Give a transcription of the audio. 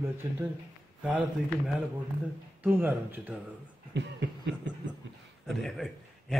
வச்சுட்டு காலை தூக்கி மேலே போட்டுட்டு தூங்க ஆரம்பிச்சுட்டார். அது.